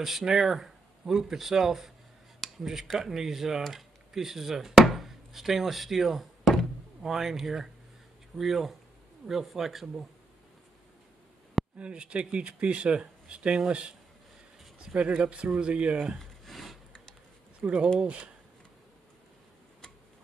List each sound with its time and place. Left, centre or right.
0.0 s speech: centre
11.8 s speech: right
16.1 s a sound: centre
17.6 s speech: right